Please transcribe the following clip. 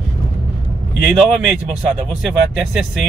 E aí novamente, moçada, você vai até 60.